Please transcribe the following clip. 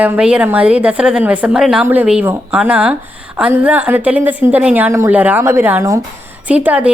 வெய்யற மாதிரி தசரதன் வேஷம் மாதிரி நாமளும் வெய்வோம். ஆனால் அதுதான் அந்த தெளிந்த சிந்தனை ஞானம் உள்ள ராமபிரானும் சீதாதேவி.